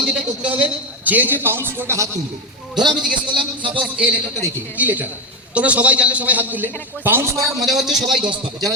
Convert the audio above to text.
যেটা করতে হবে, যে যে পাউন্স করবে হাত তুলবে। ধরো আমি জিজ্ঞেস করলাম, সাপোজ এই লেটারটা দেখি, কি লেটার? তোমরা সবাই জানলে সবাই হাত তুললে। পাউন্স করার মজা হচ্ছে সবাই 10 পাবে। যারা।